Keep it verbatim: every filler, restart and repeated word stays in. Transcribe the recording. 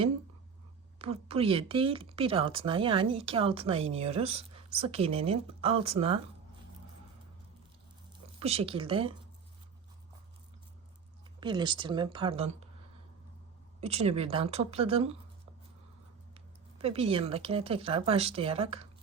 Buraya değil, bir altına, yani iki altına iniyoruz. Sık iğnenin altına bu şekilde birleştirme, pardon, üçünü birden topladım ve bir yanındakine tekrar başlayarak.